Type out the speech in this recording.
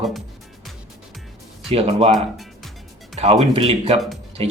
ครับ เชื่อกันว่า คาลวินฟิลลิปครับจะ